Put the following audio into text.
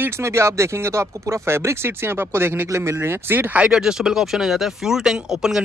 Seats में भी आप देखेंगे तो आपको पूरा फैब्रिक सीट्स यहाँ पे आपको देखने के लिए मिल रही है। Seat height adjustable का ऑप्शन आ जाता है। Fuel tank open करने।